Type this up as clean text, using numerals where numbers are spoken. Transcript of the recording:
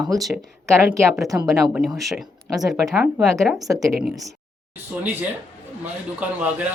માહોલ છે, કારણ કે આ પ્રથમ બનાવ બન્યો હશે. અઝહર પઠાણ, વાગરા, સત્યડે ન્યૂઝ. સોની છે. મારી દુકાન વાગરા.